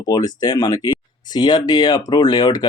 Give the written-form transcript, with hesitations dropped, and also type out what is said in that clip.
పోలిస్తే మనకి CRDA approved layout.